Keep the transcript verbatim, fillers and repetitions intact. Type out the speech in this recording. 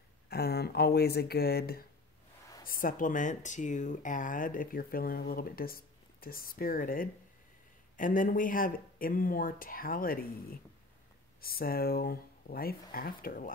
Um, always a good supplement to add if you're feeling a little bit dis- dispirited. And then we have immortality. So life after life.